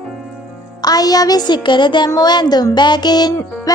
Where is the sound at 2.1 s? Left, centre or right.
Left.